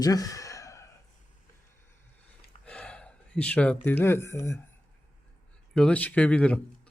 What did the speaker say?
İç rahatlığıyla yola çıkabilirim.